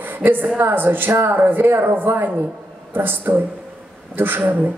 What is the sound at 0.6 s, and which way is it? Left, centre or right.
A man's voice, right.